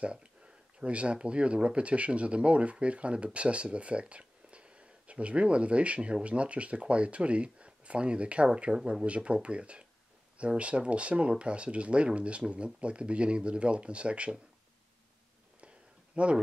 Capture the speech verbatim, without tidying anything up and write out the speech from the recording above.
That. For example, here the repetitions of the motive create kind of obsessive effect. So his real innovation here was not just the quietude, but finding the character where it was appropriate. There are several similar passages later in this movement, like the beginning of the development section. Another